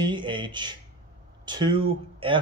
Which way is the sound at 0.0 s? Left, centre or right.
Centre.